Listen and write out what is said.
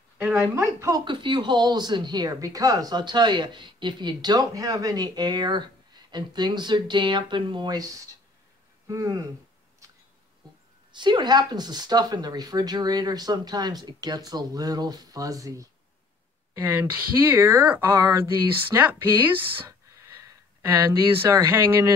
And I might poke a few holes in here because I'll tell you, if you don't have any air and things are damp and moist, see what happens to stuff in the refrigerator? Sometimes it gets a little fuzzy. And here are the snap peas, and these are hanging